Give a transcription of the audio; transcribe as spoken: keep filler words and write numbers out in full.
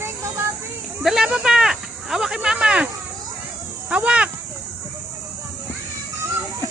Dala baba! Hawak kay mama! Hawak!